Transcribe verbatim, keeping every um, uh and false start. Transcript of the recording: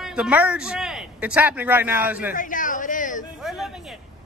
The merge, it's happening right now, isn't it? Right now, it is. We're living it.